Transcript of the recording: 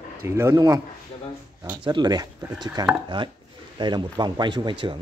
Chỉ lớn đúng không? Dạ vâng. Đó, rất là đẹp, rất là chắc chắn. Đấy. Đây là một vòng quanh xung quanh xưởng.